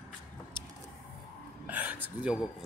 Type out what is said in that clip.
Sikunja huko.